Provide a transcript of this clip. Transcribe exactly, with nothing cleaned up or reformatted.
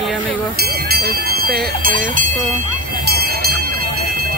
Amigos, este, esto.